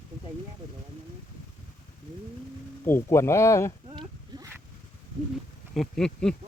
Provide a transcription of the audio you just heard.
สงสัยเงี้ยเบิดแล้ววะเนี่ย ปู่กวนวะ